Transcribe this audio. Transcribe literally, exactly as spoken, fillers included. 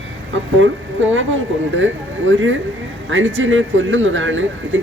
അപ്പോൾ കോപം കൊണ്ട് ഒരു അനുജനെ കൊല്ലുന്നതാണ് ഇതിന്റെ.